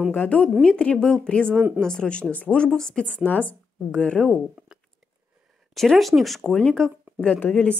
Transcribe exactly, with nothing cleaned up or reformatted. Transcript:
Году Дмитрий был призван на срочную службу в спецназ гэ эр у. Вчерашних школьников готовили.